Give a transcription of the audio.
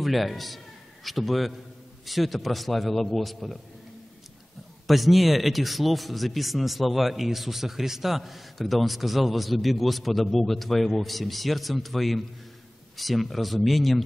Являюсь, чтобы все это прославило Господа. Позднее этих слов записаны слова Иисуса Христа, когда Он сказал: «Возлюби Господа Бога твоего всем сердцем твоим, всем разумением.